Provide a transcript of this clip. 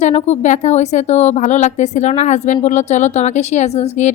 যেন খুব ব্যথা হয়েছে, তো ভালো লাগতেছিল না। হাজবেন্ড বললো চলো তোমাকে সিরাজগঞ্জ গিয়ে